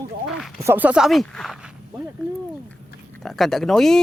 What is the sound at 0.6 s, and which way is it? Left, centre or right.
Speech, centre.